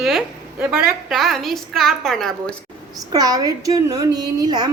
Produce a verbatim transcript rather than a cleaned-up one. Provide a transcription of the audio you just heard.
এবার একটা আমি স্ক্রাব বানাবো। স্ক্রাবের জন্য নিয়ে নিলাম।